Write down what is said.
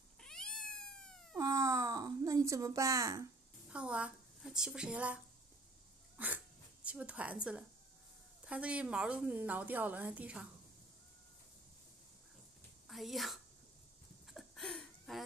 哦，那你怎么办？胖虎啊，他欺负谁了？欺负团子了，团子给毛都挠掉了，在地上。哎呀，反正。